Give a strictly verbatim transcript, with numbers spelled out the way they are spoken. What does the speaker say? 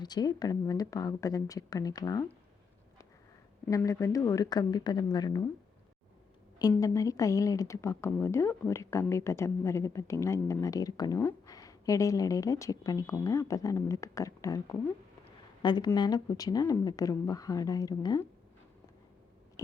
இப்போ நம்ம வந்து பாகுபதம் செக் பண்ணிக்கலாம். நம்மளுக்கு வந்து ஒரு கம்பி பதம் வரணும். இந்த மாதிரி கையில் எடுத்து பார்க்கும்போது ஒரு கம்பி பதம் வருது பார்த்திங்களா, இந்த மாதிரி இருக்கணும். இடையில இடையில செக் பண்ணிக்கோங்க, அப்போ தான் நம்மளுக்கு கரெக்டாக இருக்கும். அதுக்கு மேலே போச்சுன்னா நம்மளுக்கு ரொம்ப ஹார்டாயிருங்க.